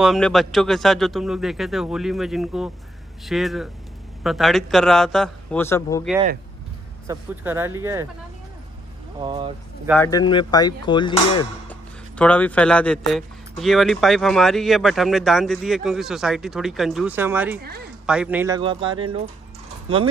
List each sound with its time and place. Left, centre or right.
0.0 s speech: centre
7.1 s speech: centre
9.8 s speech: centre
17.6 s speech: right
18.0 s speech: centre